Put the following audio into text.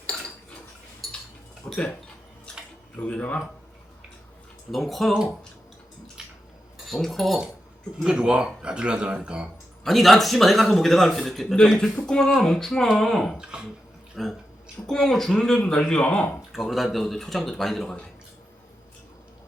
어때? 여기다가 너무 커요. 너무 커. 이게 좋아. 야들야들하니까. 아니 난 주지 마. 내가 가서 먹게. 내가 이렇게. 근데 이게 되게 조그마잖아, 멍충아. 응. 조그만 걸 주는데도 난리야. 아, 그래 나 초장도 많이 들어가야 돼.